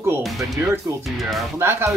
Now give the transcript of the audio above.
Welkom bij Nerdcultuur. Vandaag gaan we